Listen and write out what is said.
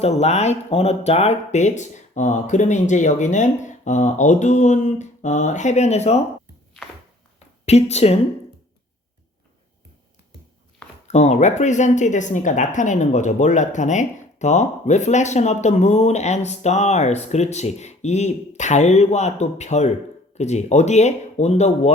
The light on a dark beach. 그러면 이제 여기는 어두운 해변에서 빛은 represented 했으니까 나타내는 거죠. 뭘 나타내? The reflection of the moon and stars. 그렇지. 이 달과 또 별. 그지? 어디에? On the